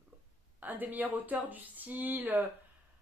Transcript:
Un des meilleurs auteurs du style.